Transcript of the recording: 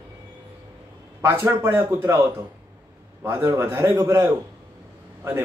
પાછળ પડ્યા કૂતરાઓ તો. વાદળ વધારે ગભરાયો અને